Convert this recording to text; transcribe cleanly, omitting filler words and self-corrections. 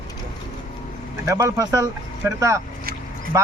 Double फसल करता.